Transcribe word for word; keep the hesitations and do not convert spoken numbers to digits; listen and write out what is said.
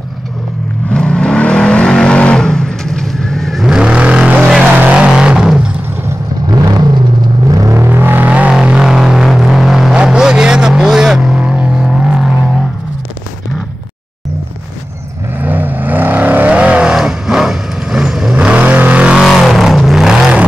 Va muy bien, Ampudia.